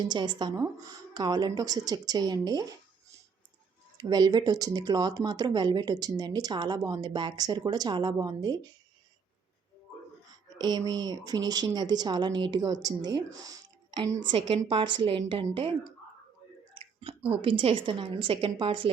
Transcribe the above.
చేస్తాను, కావాలంటే ఒకసారి చెక్ చేయండి. వెల్వెట్ వచ్చింది, క్లాత్ మాత్రం వెల్వెట్ వచ్చిందండి, చాలా బాగుంది. బ్యాక్ సైడ్ కూడా చాలా బాగుంది, ఏమి ఫినిషింగ్ అది చాలా నీట్గా వచ్చింది. And second parcel ఏంటంటే ఓపెన్ చేస్తున్నాను. Second parcel.